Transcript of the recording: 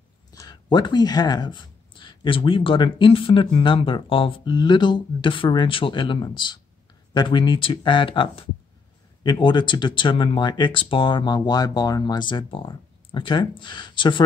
What we have is we've got an infinite number of little differential elements that we need to add up in order to determine my x bar, my y bar, and my z bar. Okay? So for